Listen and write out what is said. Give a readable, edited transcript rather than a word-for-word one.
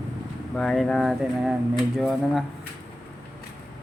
Bahay natin, ayan, medyo ano na.